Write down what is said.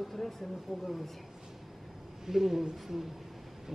Вот раз я напугалась. Лимон снова.